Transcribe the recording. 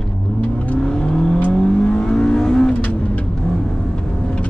(no speech)